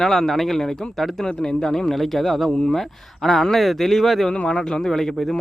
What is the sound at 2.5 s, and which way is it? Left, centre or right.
Speech, left.